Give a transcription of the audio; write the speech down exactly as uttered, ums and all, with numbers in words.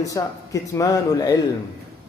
Ça, kitmanul ilm.